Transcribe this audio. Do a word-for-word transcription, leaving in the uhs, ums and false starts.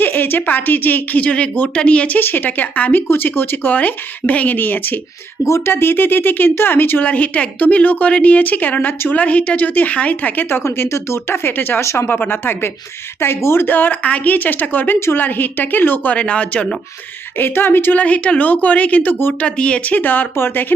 এই যে পাটি যে খেজুরের গুড়টা নিয়েছি সেটাকে আমি কুচি কুচি করে ভেঙে নিয়েছি। গুড়টা দিতে দিতে কিন্তু আমি চুলার হিটটা একদমই লো করে নিয়েছি, কেননা চুলার হিটটা যদি হাই থাকে তখন কিন্তু দুধটা ফেটে যাওয়ার সম্ভাবনা থাকবে। তাই গুড় দেওয়ার আগেই চেষ্টা করবেন চুলার হিটটাকে লো করে নেওয়ার জন্য। এই তো আমি চুলার হিটটা লো করে কিন্তু গুড়টা দিয়েছি। দেওয়ার পর দেখেন।